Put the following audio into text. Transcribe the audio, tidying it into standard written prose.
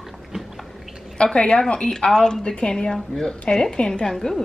Okay, you all going to eat all of the candy, you all. Yep. Hey, that candy kind of good.